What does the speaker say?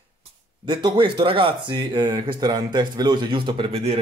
Detto questo, ragazzi, questo era un test veloce giusto per vedere.